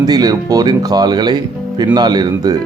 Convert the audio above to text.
முந்தியில் இருப்போரின் கால்களை பின்னால் இருந்து